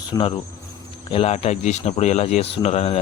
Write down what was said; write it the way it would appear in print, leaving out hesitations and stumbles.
చేస్తున్నారు, ఎలా అటాక్ చేసినప్పుడు ఎలా చేస్తున్నారు అనేది.